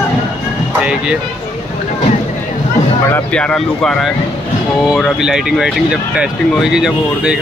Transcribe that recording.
देखिए बड़ा प्यारा लुक आ रहा है। और अभी लाइटिंग वाइटिंग जब टेस्टिंग होएगी जब और देख।